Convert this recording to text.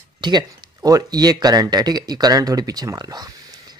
ठीक है, और ये करंट है, ठीक है, ये करंट थोड़ी पीछे मान लो।